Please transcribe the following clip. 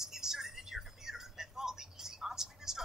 Insert it into your computer and follow the easy on-screen instructions.